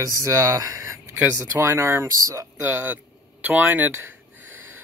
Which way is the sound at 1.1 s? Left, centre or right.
Right.